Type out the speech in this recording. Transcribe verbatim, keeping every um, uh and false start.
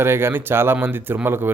సరే కానీ చాలామంది తిరుమలకు.